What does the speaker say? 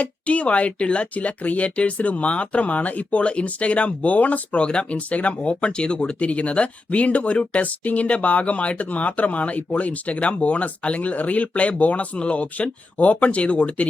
Selective ആയിട്ടുള്ള ചില ക്രിയേറ്റേഴ്സിന് മാത്രമാണ് ഇപ്പോൾ Instagram bonus programme Instagram open ചെയ്ത് കൊടുത്തിരിക്കുന്നത്. വീണ്ടും ഒരു ടെസ്റ്റിംഗിന്റെ ഭാഗമായിട്ട് മാത്രമാണ് ഇപ്പോൾ ഇൻസ്റ്റാഗ്രാം ബോണസ് അല്ലെങ്കിൽ reel play bonus എന്നുള്ള ഓപ്ഷൻ ഓപ്പൺ ചെയ്ത് കൊടുത്തിരിക്കുന്നത്.